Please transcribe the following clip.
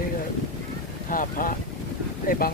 นี่ก็ ท่าพระ ไอ้บาง